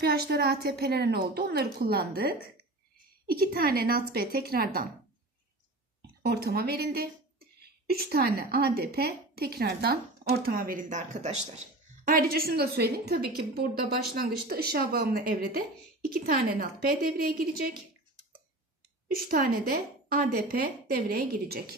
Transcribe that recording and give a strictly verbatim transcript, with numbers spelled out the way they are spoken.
P H'ları A T P'lere ne oldu? Onları kullandık. iki tane N A D P tekrardan ortama verildi. üç tane A D P tekrardan ortama verildi arkadaşlar. Ayrıca şunu da söyleyeyim. Tabii ki burada başlangıçta ışığa bağımlı evrede iki tane N A D P devreye girecek. üç tane de A D P devreye girecek.